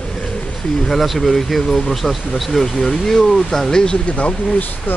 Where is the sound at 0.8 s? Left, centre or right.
Centre.